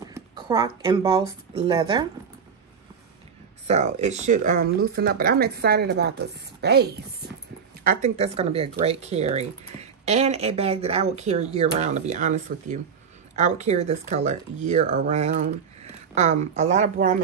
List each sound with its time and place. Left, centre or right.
0.0 s speech: centre
3.6 s speech: centre